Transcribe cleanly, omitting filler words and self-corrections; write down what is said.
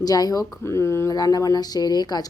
যাই হোক, রান্নাবান্না সেরে কাজ।